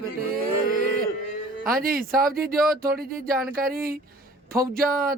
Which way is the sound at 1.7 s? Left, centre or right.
Right.